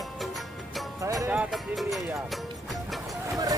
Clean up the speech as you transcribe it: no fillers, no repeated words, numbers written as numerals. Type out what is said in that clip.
خیر ہے؟ چاہ تاں پیوݨی ہے یار۔